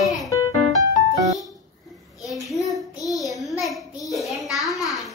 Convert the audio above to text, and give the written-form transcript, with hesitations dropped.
1882ஆம் ஆண்டு.